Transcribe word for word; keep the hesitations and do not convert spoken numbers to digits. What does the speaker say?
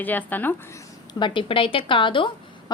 చేస్తాను, బట్ ఇప్పుడైతే కాదు.